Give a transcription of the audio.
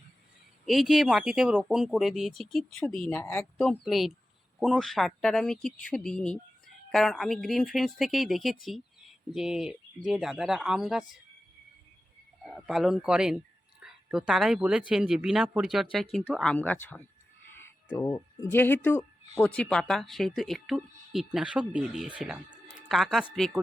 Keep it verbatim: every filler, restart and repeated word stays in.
এই যে মাটিতে রোপণ করে দিয়েছি, কিচ্ছু দিই না, একদম প্লেন, কোনো সার টার আমি কিচ্ছু দিইনি। কারণ আমি গ্রিন ফ্রেন্ডস থেকেই দেখেছি যে যে দাদারা আম গাছ পালন করেন, তো তারাই বলেছেন যে বিনা পরিচর্যায় কিন্তু আম গাছ হয়। তো যেহেতু কচি পাতা, সেহেতু একটু কীটনাশক দিয়ে দিয়েছিলাম, কাকা স্প্রে করে।